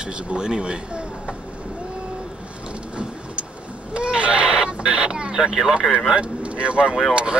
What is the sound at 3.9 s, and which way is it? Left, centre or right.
Chicken, right.